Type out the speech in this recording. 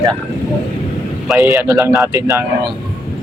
May ano lang natin ng.